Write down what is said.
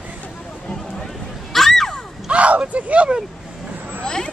Oh, it's a human! What?